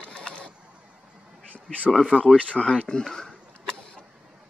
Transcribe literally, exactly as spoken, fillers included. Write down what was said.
Ist nicht so einfach ruhig zu halten.